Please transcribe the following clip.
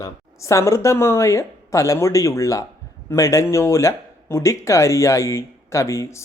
സമൃദ്ധമായ തലമുടിയുള്ള മെടഞ്ഞോല മുടിക്കാരിയായി കവി.